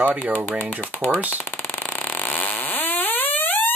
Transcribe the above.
Audio range, of course.